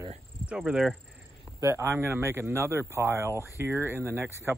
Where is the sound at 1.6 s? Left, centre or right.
Right.